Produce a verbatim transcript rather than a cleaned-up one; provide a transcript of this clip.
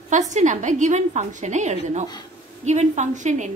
First நம்ம given ஃபங்க்ஷனை எழுதணும். கிவன் ஃபங்க்ஷன் என்ன?